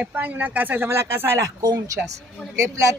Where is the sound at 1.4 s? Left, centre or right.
Right.